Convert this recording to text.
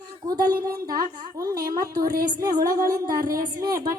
ಕೂದಲಿನಿಂದ ಉಣ್ಣೆ ಮತ್ತು ರೇಷ್ಮೆ ಹುಳಗಳಿಂದ ರೇಷ್ಮೆ.